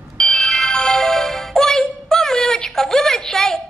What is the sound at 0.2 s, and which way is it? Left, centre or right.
Music, centre.